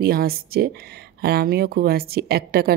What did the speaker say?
হাসছে আর আমিও খুব হাসছি। 1 টাকা।